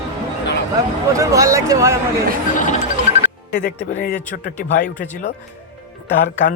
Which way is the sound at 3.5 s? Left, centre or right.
Left.